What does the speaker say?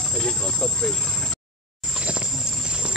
ហើយយើងក៏ទុកពេក។